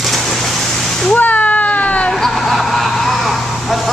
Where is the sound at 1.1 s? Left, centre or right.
Left.